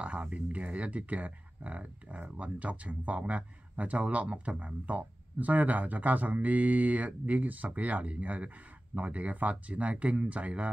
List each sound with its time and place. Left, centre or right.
0.0 s speech: right